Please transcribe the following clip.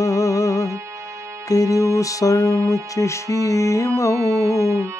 کٔرِو سۄرمہٕ چشیٖمو۔